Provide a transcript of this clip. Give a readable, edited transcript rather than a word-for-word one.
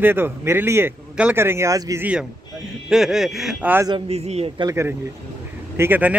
दे दो मेरे लिए, कल करेंगे, आज बिजी हम। आज हम बिजी है, कल करेंगे। ठीक है, धन्यवाद।